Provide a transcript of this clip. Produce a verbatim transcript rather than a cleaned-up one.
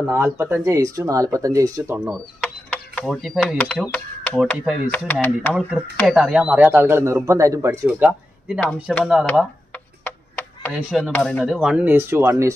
നാൽപ്പത്തഞ്ച് is to നാൽപ്പത്തഞ്ച് is to തൊണ്ണൂറ്, forty five is to forty five is to ninety. നമ്മൾ കൃത്യമായിട്ട് അറിയാം, അറിയാത്ത ആളുകൾ നിർബന്ധമായിട്ടും പഠിച്ചു വെക്കുക. ഇതിന്റെ അംശബന്ധം അഥവാ റേഷ്യോ എന്ന് പറയുന്നത് one is to one is.